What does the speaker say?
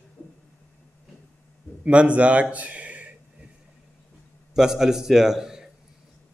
Man sagt, was alles der